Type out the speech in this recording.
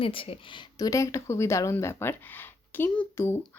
তো এটা একটা খুবই দারুণ ব্যাপার। কিন্তু।